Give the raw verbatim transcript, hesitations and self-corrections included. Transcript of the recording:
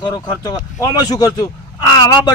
કરો, ખર્ચો કરો. આમાં શું કરશું? આ આવા.